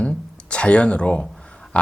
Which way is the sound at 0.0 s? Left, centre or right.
Left.